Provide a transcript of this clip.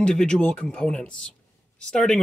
Individual components. Starting